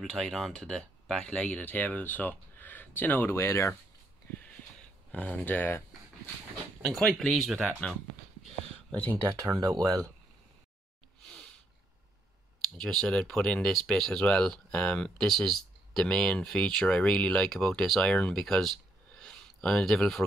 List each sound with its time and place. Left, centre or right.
0.0 s speech: centre
1.2 s speech: centre; by 3.7 s left
5.1 s speech: centre
6.8 s speech: centre
9.3 s speech: right
11.2 s sneeze: centre
12.6 s speech: centre
19.1 s a sound: centre